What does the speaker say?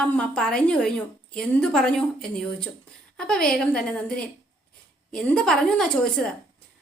അമ്മ പറഞ്ഞു കഴിഞ്ഞു. എന്തു പറഞ്ഞു എന്ന് ചോദിച്ചു. അപ്പൊ വേഗം തന്നെ നന്ദിനി എന്ത് പറഞ്ഞു എന്നാ ചോദിച്ചത്?